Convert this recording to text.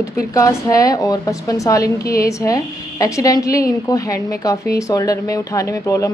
प्रकाश है और 55 साल इनकी एज है। एक्सीडेंटली इनको हैंड में काफ़ी शोल्डर में उठाने में प्रॉब्लम।